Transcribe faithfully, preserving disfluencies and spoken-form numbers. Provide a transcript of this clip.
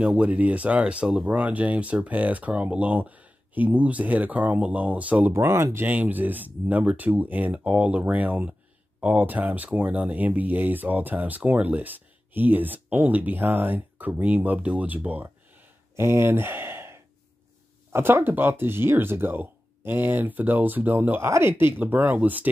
Know what it is. All right, so LeBron James surpassed Karl Malone. He moves ahead of Karl Malone. So LeBron James is number two in all-around all-time scoring on the N B A's all-time scoring list. He is only behind Kareem Abdul-Jabbar. And I talked about this years ago. And for those who don't know, I didn't think LeBron would stay.